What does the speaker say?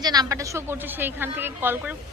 যে নাম্বারটা শো করছে সেইখান থেকে কল করে।